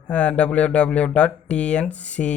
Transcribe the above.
www.tnc.